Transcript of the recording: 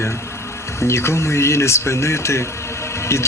Нікому її не спинити. І.